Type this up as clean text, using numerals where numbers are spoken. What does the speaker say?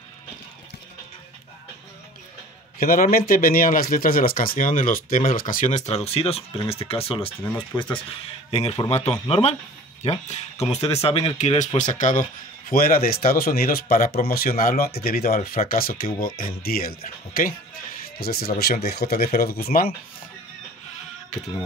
Generalmente venían las letras de las canciones, los temas de las canciones traducidos, pero en este caso las tenemos puestas en el formato normal, ¿ya? Como ustedes saben, el Killers fue sacado fuera de Estados Unidos para promocionarlo debido al fracaso que hubo en The Elder, ¿ok? Entonces esta es la versión de JD Feroz Guzmán que tenemos.